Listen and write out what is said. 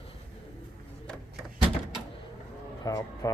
Pop, pop.